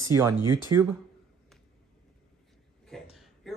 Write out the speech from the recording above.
See on YouTube. Okay.